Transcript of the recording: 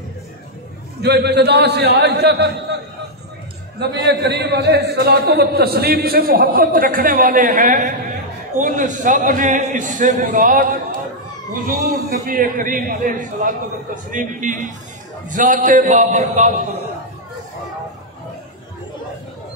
जो इब्तिदा से आज तक नबी करीम अलैहिस्सलातु व तस्लीम से मोहब्बत रखने वाले हैं, उन सब ने इससे मुराद हुजूर नबी करीम अलैहिस्सलातु व तस्लीम की ज़ात बाबरकात।